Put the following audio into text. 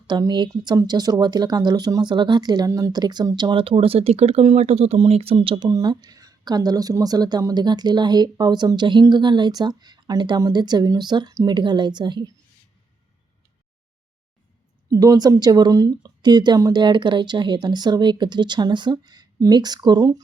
मी एक चमचा सुरुवातीला कांदा लसूण मसाला घातलेला, नंतर एक चमचा मला थोडंसं तिखट कमी वाटत होतं म्हणून एक चमचा पुन्हा कांदा लसूण मसाला त्यामध्ये घातलेला आहे. पाव चमचा हिंग घालायचा आणि त्यामध्ये चवीनुसार मीठ घालायचं आहे. 2 चमचे वरून तीळ त्यामध्ये ॲड करायचे आहेत आणि सर्व एकत्रित छान असं मिक्स करून.